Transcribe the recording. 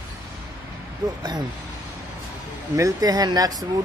तो मिलते हैं नेक्स्ट।